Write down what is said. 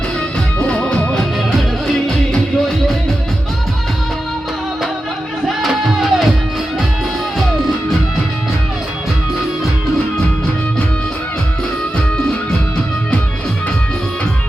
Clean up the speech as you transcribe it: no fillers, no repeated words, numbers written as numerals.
ઓ તને રડતી જોઈને.